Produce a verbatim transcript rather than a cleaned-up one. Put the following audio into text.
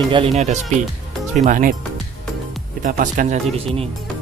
Tinggal ini ada spi, spi magnet. Kita paskan saja di sini.